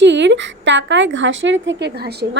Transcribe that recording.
তাকায় ঘাসের থেকে ঘাসে।